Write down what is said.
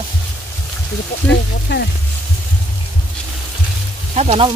Hết nó.